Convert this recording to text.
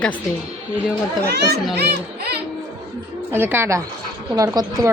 কাছে ভিডিও করতে পারতেছি না। ওই যে কাটা পোলার কত বড়।